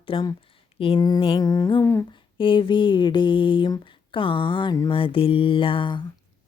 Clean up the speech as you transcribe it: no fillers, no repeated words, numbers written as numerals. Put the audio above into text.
ഇന്നെങ്ങും എവിടെയും കാൺമതില്ല.